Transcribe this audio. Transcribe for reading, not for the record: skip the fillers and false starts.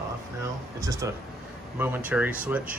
Off now. It's just a momentary switch.